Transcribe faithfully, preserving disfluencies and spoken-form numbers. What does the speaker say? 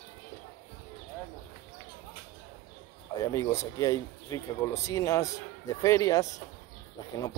Ay, amigos, aquí hay ricas golosinas de ferias, las que no